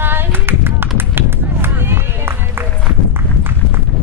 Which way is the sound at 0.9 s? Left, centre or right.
Right.